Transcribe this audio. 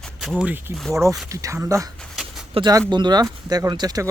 ওরে কি বরফ, কি ঠান্ডা। তো যাক বন্ধুরা, দেখানোর চেষ্টা।